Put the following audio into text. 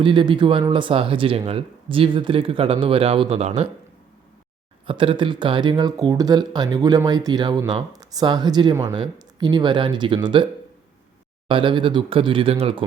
ലഭിക്കുവാനുള്ള സാഹചര്യങ്ങൾ ജീവിതത്തിലേക്ക് കടന്നു വരാവുന്നതാണ്. അത്തരത്തിൽ കാര്യങ്ങൾ കൂടുതൽ അനുകൂലമായി തീരാവുന്ന സാഹചര്യമാണ് ഇനി വരാനിരിക്കുന്നത്. പലവിധ ദുഃഖ ദുരിതങ്ങൾക്കും.